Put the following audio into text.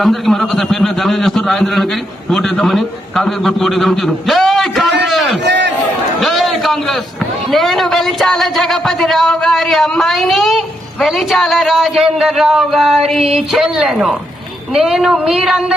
అందరికీ మరొకసారి పేరు మీద ధన్యవాదాలు చేస్తూ రాజేంద్ర ఓటేద్దామని, కాంగ్రెస్ గుర్తు ఓటేద్దామని. జై కాంగ్రెస్, జై కాంగ్రెస్. నేను వెలిచాల జగపతిరావు గారి అమ్మాయిని, వెలిచాల రాజేందర్ రావు గారి చెల్లెను. నేను మీరందరూ.